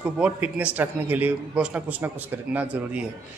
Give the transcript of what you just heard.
को बहुत फिटनेस रखने के लिए कुछ ना कुछ ना कुछ करना ज़रूरी है।